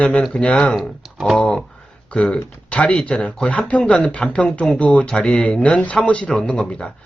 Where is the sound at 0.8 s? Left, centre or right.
Centre.